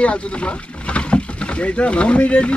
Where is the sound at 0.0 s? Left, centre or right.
Left.